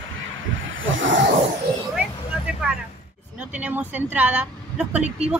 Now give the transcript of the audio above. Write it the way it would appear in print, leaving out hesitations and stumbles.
¿Ves? No te paran. Si no tenemos entrada, los colectivos